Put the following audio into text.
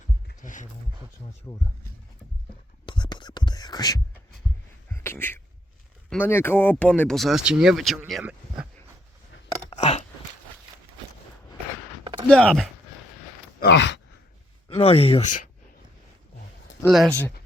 Czekaj, bo muszę trzymać rurę. Podaj, podaj, podaj jakoś. Jakimś. No nie koło opony, bo zaraz cię nie wyciągniemy. A. Dobra. A. No i już. Leży.